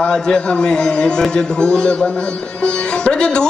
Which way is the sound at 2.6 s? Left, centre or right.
Left.